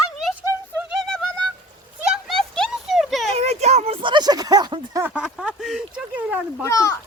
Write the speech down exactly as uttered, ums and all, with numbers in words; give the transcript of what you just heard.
Güneş kremi süreceğine bana siyah maske mi sürdü? Evet Yağmur, sana şaka yaptım. Çok eğlendim. Bak. Ya.